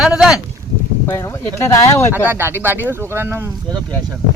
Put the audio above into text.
છે ને? પણ એટલે તો આયા હોય. આ તાર દાઢી બાઢી છોકરાનો. એ તો ફેશન.